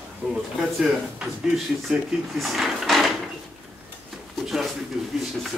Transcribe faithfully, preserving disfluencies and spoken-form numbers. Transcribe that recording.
От, Катя, збільшиться кількість учасників, збільшиться.